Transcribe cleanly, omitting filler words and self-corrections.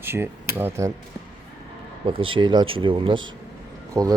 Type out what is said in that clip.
İçi zaten bakın şeyle açılıyor bunlar. Kolları.